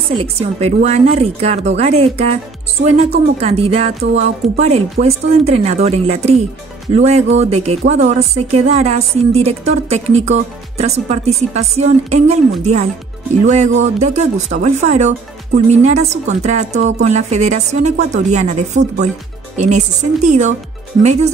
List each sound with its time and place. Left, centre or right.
0.1 s a woman's voice: right
13.9 s a woman's voice: right